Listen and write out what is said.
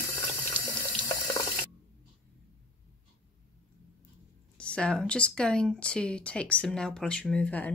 So I'm just going to take some nail polish remover and